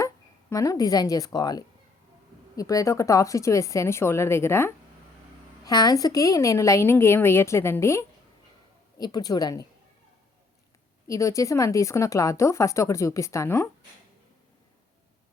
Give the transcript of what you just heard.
మనం డిజైన్ చేసుకోవాలి. ఇప్పుడైతే ఒక టాప్ స్టిచ్ వేసాను షోల్డర్ దగ్గర. హ్యాండ్స్కి నేను లైనింగ్ ఏం వేయట్లేదండి. ఇప్పుడు చూడండి, ఇది వచ్చేసి మనం తీసుకున్న క్లాత్. ఫస్ట్ ఒకటి చూపిస్తాను.